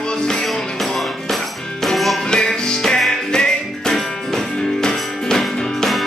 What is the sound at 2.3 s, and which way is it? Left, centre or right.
Music, centre.